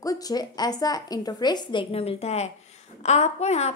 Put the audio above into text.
कुछ ऐसा इंटरफेस देखने को मिलता है। आपको यहाँ।